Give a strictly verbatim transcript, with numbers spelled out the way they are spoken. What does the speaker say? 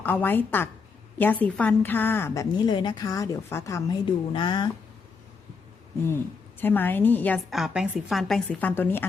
เอาไว้ตักยาสีฟันค่ะ แบบนี้เลยนะคะ เดี๋ยวฟ้าทำให้ดูนะ นี่ใช่ไหมนี่ยาแปรงสีฟันแปรงสีฟันตัวนี้